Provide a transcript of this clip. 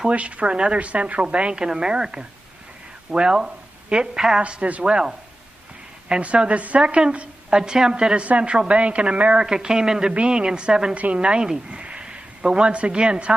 Pushed for another central bank in America. Well, it passed as well. And so the second attempt at a central bank in America came into being in 1790. But once again,